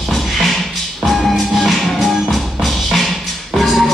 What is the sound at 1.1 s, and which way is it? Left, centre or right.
Music, centre.